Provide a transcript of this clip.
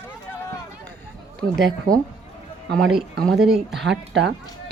তো দেখো আমাদের এই হাটটা।